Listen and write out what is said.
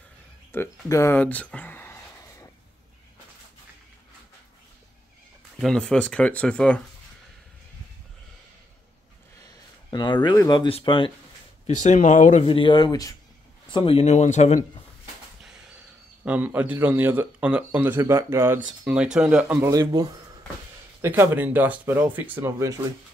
The guards. Done the first coat so far. And I really love this paint. If you've seen my older video, which some of you new ones haven't, I did it on the two back guards, and they turned out unbelievable. They're covered in dust, but I'll fix them up eventually.